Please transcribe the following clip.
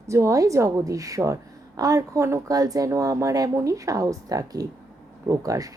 জয় জগদীশ্বর, আর ক্ষণকাল যেন আমার এমনই সাহস থাকে। প্রকাশ।